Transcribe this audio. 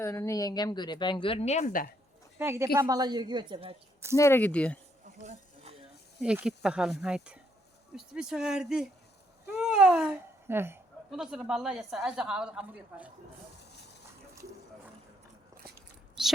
Önünü yengem görüyor. Ben görmeyeyim de. Ben gidip ben mala yürüyeceğim. Nereye gidiyor? E git bakalım haydi. Üstümü çıkardı. Ay. Bundan sonra mallar yasa, azıcık hamur yaparım.